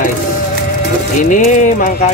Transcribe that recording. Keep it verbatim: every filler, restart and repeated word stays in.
Ini mangka.